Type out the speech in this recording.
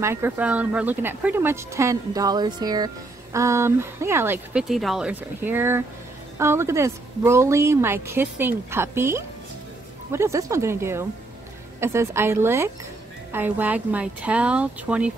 Microphone. We're looking at pretty much $10 here. Yeah, like $50 right here. Oh, look at this. Rollie, my kissing puppy. What is this one gonna do? It says, I lick, I wag my tail, 24.